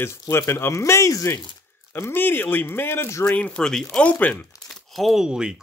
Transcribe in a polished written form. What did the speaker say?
Is flipping amazing! Immediately, Mana Drain for the open. Holy.